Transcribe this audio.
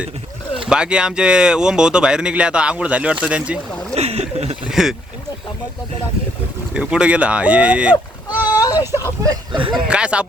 बाकी आमचे ओम भाऊ तर बाहेर निघले, आता आंघोळ झाली वाटतं त्यांची. हे कुठं गेलं? हा, ये ये. काय साप.